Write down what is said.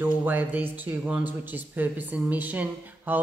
Doorway of these two wands, which is purpose and mission.